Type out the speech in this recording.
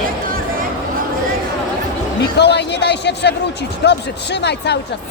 Mikołaj, nie daj się przewrócić. Dobrze, trzymaj cały czas.